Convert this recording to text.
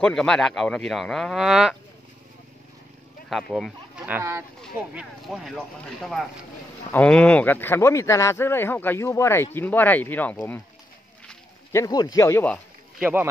คนก็มาดักเอาเนาะพี่น้องเนาะ ครับผม อ่ะ โควิดบ่ให้เลาะมาหั่น แต่ว่า เอา ก็คันบ่มีตลาดซะเลย เฮาก็อยู่บ่ได้ กินบ่ได้พี่น้องผม เขียนคูณเคี้ยวอยู่บ่ เคี้ยวบ่มา